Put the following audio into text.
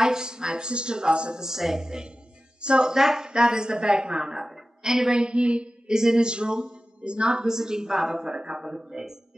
My sister-in-law said the same thing. So that is the background of it. Anyway, he is in his room, is not visiting Baba for a couple of days.